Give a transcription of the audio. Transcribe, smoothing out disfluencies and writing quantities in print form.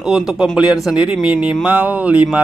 Untuk pembelian sendiri minimal 5